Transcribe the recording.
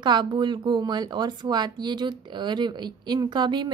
काबुल, गोमल और स्वात, ये जो इनका भी